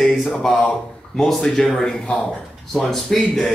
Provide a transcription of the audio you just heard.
Is about mostly generating power. So on speed day,